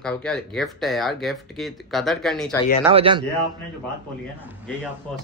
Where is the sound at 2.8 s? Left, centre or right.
Centre.